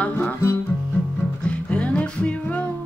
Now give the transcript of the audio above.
And if we roll.